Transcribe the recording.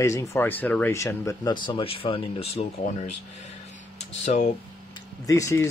Amazing for acceleration, but not so much fun in the slow corners. So this is